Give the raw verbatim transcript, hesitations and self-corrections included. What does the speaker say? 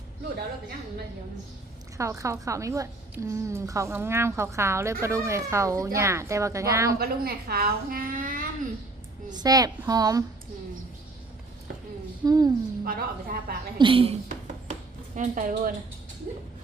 ลูกเดาเราไปย่างเลยเดียวนะ เขาเขาเขาไม่อ้วนอืมเขางามๆขาวๆเลยปลาดุกเลยเขาหยาแต่ว่าก็งาม บอกปลาลุงในขาวงาม แซ่บหอม อืมอืม อืม ปลาเราเอาไปทาปากเลย แม่นไปบ่นะ